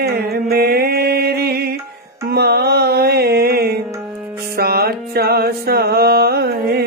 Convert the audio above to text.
मेरी माए साचा साहिब।